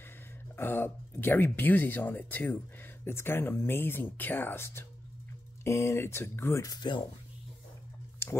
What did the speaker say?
Gary Busey's on it too. It's got an amazing cast, and it's a good film.